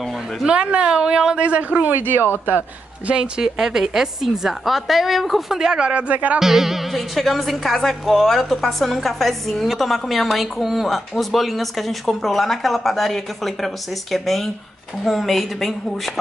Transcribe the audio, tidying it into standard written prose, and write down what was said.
Não é não, em holandês é groen, idiota. Gente, é verde, é cinza. Ó, até eu ia me confundir agora, eu ia dizer que era verde. Gente, chegamos em casa agora, eu tô passando um cafezinho. Vou tomar com minha mãe com os bolinhos que a gente comprou lá naquela padaria que eu falei pra vocês que é bem homemade, bem rústica.